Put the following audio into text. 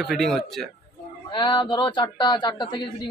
Fitting হচ্ছে? হ্যাঁ, ধরো 4টা থেকে ফিটিং।